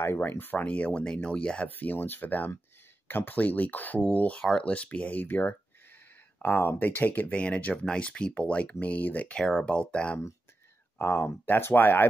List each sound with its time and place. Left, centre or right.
0.0 s speech: left; by 1.7 s centre
1.7 s speech: left
9.4 s speech: centre
9.7 s speech: centre
11.0 s speech: left